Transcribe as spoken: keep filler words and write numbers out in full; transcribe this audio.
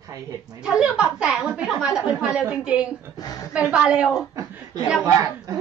ใครเห็นไหม ฉันลืมปรับแสงมันปริ้นออกมาแต่เป็นฟาเร็วจริง ๆ เป็นฟาเร็ว เร็วมาก